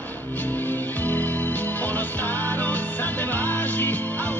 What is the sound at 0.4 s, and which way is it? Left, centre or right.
Music, left.